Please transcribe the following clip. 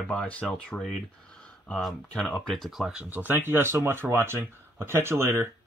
Buy, sell, trade, kind of update the collection. So thank you guys so much for watching. I'll catch you later.